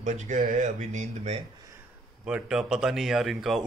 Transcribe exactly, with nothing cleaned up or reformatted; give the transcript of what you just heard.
बज गए हैं अभी नींद में, बट पता नहीं यार इनका।